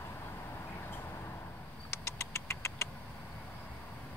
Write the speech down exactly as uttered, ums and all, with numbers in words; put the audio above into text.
(no speech)